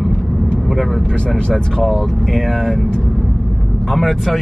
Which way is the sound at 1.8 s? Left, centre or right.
Centre.